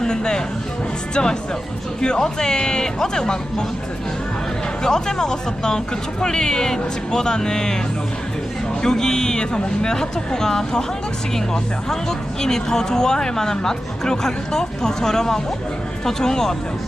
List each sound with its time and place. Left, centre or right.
0.0 s music: centre
1.1 s speech: centre
4.8 s speech: centre
8.8 s speech: centre